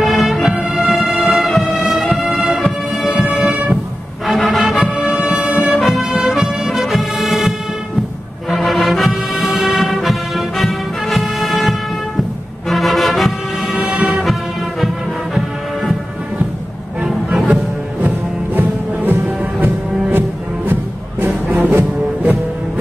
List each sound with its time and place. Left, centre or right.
0.0 s music: centre
8.6 s music: centre
17.0 s music: centre
18.6 s music: right